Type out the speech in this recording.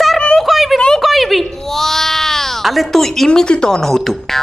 Sir, ମୁଁ କହିବି, ମୁଁ କହିବି। ଆଲେ ତୁ ଇମିତି ତ ନ ହଉତୁ।